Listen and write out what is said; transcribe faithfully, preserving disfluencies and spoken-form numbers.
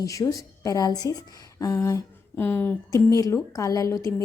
Issues, paralysis, తిమ్మిర్లు, కాళ్ళల్లో తిమ్మిర్లు.